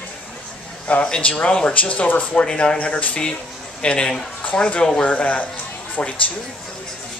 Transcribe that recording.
In Jerome, we're just over 4,900 feet, and in Cornville, we're at 42?